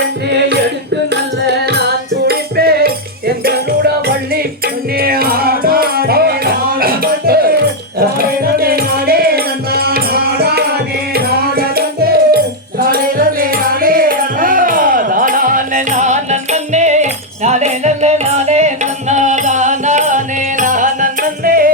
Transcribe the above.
எடுத்து நல்ல நான் குடிப்பேன் எங்களோட வள்ளி பெண்ணே. நானே நானே நன்னே நானே நன்னே நானே நன்னா நானே நன்னே.